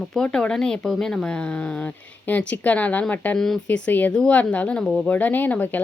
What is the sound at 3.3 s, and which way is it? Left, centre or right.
Speech, centre.